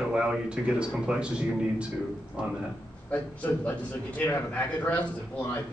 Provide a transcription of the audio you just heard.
Allow you to get as complex as you need to on that. So, like, does the container have a MAC address? Does it pull an IP?